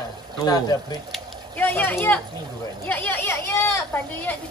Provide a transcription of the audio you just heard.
Kita ada break. Yuk, yuk, yuk. Minggu kayaknya. Yuk, yuk, yuk, yuk. Bantu yuk.